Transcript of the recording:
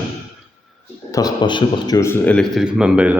Taxt başı, bax görürsünüz, elektrik mənbəyləri.